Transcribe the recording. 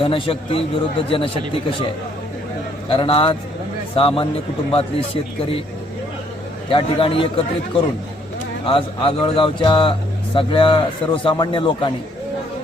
धनशक्ती विरुद्ध जनशक्ती कशी आहे? कारण आज सामान्य कुटुंबातली शेतकरी त्या ठिकाणी एकत्रित करून आज आगळगावच्या सगळ्या सर्वसामान्य लोकांनी.